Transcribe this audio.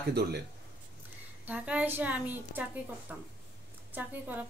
ধরলেন? ঢাকায় এসে আমি চাকরি করতাম। চাকরি করার